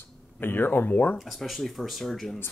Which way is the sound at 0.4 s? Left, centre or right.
Left.